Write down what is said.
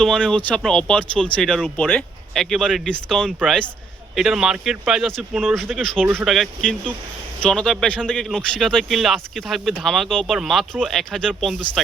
বর্তমানে হচ্ছে আপনার অফার চলছে এটার উপরে, একেবারে ডিসকাউন্ট প্রাইস। এটার মার্কেট প্রাইস আছে 1500 থেকে 1600 টাকা, কিন্তু জনতা ফ্যাশন থেকে নকশিকাঁথা কিনলে আজকে থাকবে ধামাকা অফার মাত্র 1050 টাকা।